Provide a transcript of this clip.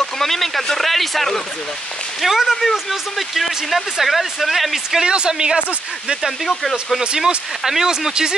Como a mí me encantó realizarlo. Y bueno, amigos míos, no me quiero ir sin antes agradecerle a mis queridos amigazos de Tampico que los conocimos. Amigos, muchísimas